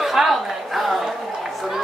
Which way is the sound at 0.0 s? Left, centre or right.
Centre.